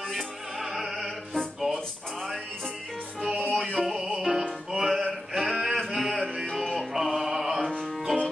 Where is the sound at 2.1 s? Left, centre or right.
Centre.